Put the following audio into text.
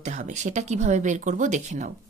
হবে। সেটা কিভাবে বের করব দেখে নাও।